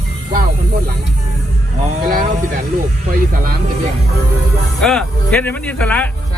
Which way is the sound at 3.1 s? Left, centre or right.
Right.